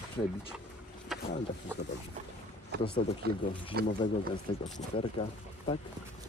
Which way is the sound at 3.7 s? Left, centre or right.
Right.